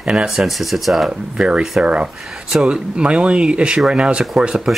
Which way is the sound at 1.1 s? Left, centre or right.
Centre.